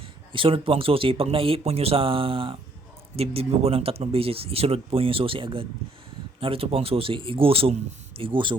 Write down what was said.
Isunod po ang susi. Pag naiipon nyo sa dibdib mo po ng tatlong beses, isunod po yung susi agad. Narito po ang susi. Igusong. Igusong.